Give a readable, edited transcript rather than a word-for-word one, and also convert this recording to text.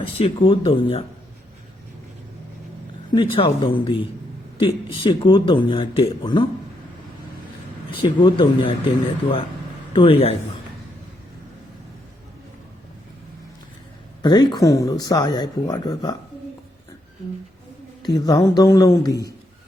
893ည263ဒီ1 8931ပေါ့နော်။8931နဲ့သူကတွဲရိုက်မှာဘရိတ်ခွန်လို့စရိုက်ဖို့အတွက်ကဒီသောင်းသုံးလုံးဒီ။